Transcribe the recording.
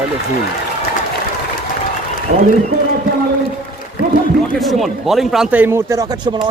ভুল। Rocket Suman bowling প্রান্তে এই মুহূর্তে রকেট সুমন।